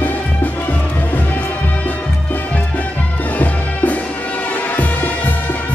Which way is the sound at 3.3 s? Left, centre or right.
Left.